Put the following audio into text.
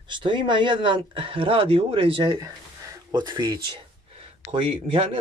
Što ima jedan radio uređaj od Fiće, koji ja ne